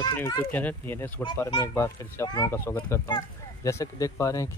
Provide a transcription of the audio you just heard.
अपने YouTube channel NS goat farm में एक बार फिर से आप लोगों का स्वागत करता हूं। जैसे कि देख पा रहे हैं कि।